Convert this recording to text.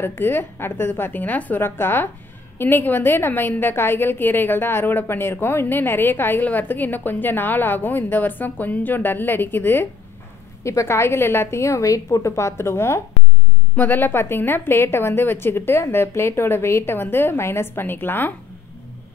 இருக்குது. அடுத்தது பார்த்திங்கன்னா சுரக்காய். இன்றைக்கி வந்து நம்ம இந்த காய்கள் கீரைகள் தான் அறுவடை பண்ணியிருக்கோம். இன்னும் நிறைய காய்கள் வரத்துக்கு இன்னும் கொஞ்சம் நாள் ஆகும். இந்த வருஷம் கொஞ்சம் டல் அடிக்குது. இப்போ காய்கள் எல்லாத்தையும் வெயிட் போட்டு பார்த்துடுவோம். முதல்ல பார்த்திங்கன்னா பிளேட்டை வந்து வச்சுக்கிட்டு அந்த பிளேட்டோட வெயிட்டை வந்து மைனஸ் பண்ணிக்கலாம்.